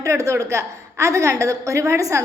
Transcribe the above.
എടുത്തു കൊടുക്കുക. അത് കണ്ടതും ഒരുപാട്.